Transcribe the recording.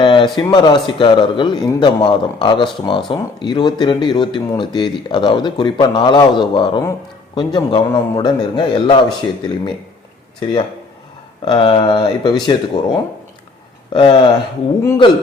சிம்ம ராசிக்காரர்கள் இந்த மாதம் ஆகஸ்ட் மாதம் 22, 23 தேதி, அதாவது குறிப்பாக நாலாவது வாரம் கொஞ்சம் கவனமுடன் இருங்க எல்லா விஷயத்திலையுமே. சரியா? இப்போ விஷயத்துக்கு வருவோம். உங்கள்